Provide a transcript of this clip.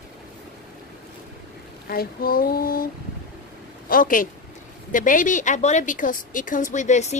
I hope. Okay, the baby, I bought it because it comes with the